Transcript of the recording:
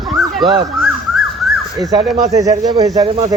যাক, এই সাইডে মাছ এই সাইডে যাবো, এই সাইডে মাছ।